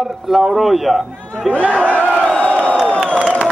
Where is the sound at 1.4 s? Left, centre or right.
Centre.